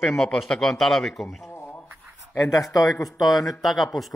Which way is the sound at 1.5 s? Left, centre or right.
Left.